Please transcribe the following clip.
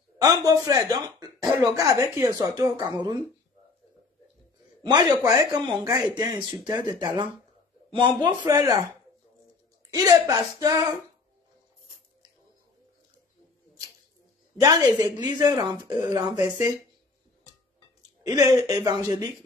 Un beau-frère, donc le gars avec qui je sortais au Cameroun. Moi, je croyais que mon gars était insulteur de talent. Mon beau-frère là, il est pasteur dans les églises renversées. Il est évangélique.